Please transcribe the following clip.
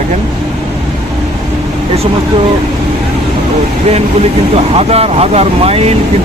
দেখেন এই সমস্ত ট্রেনগুলি কিন্তু হাজার হাজার মাইল কিন্তু।